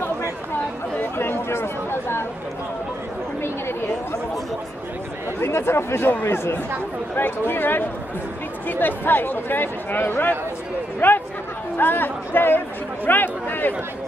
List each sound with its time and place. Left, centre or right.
1.1 s chatter: left
5.4 s speech: left